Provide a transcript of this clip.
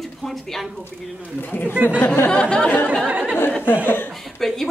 To point at the ankle for you to know that. But you